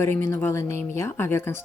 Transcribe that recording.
Перейменували на ім'я авіаконструктора.